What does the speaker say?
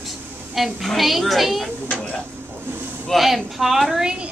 And painting and pottery.